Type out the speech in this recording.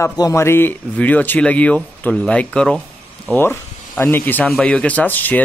आपको हमारी वीडियो अच्छी लगी हो तो लाइक करो और अन्य किसान भाइयों के साथ शेयर।